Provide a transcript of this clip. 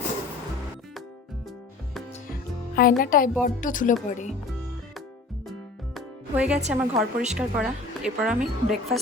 আয়নাটায় বড্ড ধুলো পড়ে। হয়ে গেছে আমার ঘর পরিষ্কার করা। এরপর আমি ব্রেকফাস্ট।